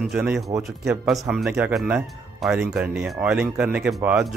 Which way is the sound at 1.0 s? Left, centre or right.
Centre.